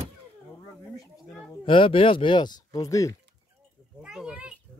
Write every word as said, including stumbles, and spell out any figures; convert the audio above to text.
Yavrular büyümüş mü? İki tane boz. He, beyaz beyaz. Boz değil. Boz da var.